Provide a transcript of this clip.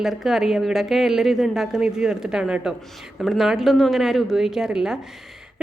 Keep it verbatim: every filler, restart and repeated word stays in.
എല്ലാവർക്കും അറിയാം. ഇവിടെയൊക്കെ എല്ലാവരും ഇത് ഉണ്ടാക്കുന്ന ഇത് ചേർത്തിട്ടാണ് കേട്ടോ. നമ്മുടെ നാട്ടിലൊന്നും അങ്ങനെ ആരും ഉപയോഗിക്കാറില്ല.